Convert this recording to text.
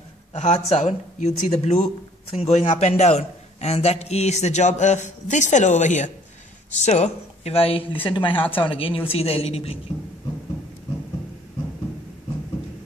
A heart sound, you'd see the blue thing going up and down, and that is the job of this fellow over here. So if I listen to my heart sound again, you'll see the LED blinking.